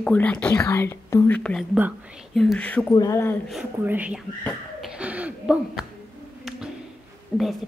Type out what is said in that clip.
Chocolat qui râle. Non, je blague pas. Il y a un chocolat là, un chocolat géant. Bon. Ben c'est